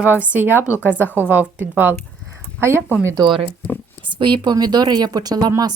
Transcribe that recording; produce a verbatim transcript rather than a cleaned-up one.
Всі яблука заховав в підвал, а я помідори. Свої помідори я почала масово.